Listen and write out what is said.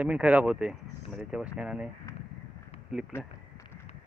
जमीन खराब होते, मग त्याच्यावर शेणाने लिपलं.